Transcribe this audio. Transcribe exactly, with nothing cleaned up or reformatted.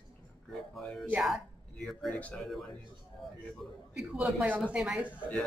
great players. Yeah. And, and you get pretty excited when you, you're able to. Be cool to play on the same ice. Yeah.